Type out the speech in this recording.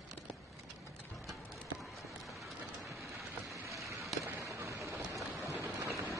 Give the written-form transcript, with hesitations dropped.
(no speech)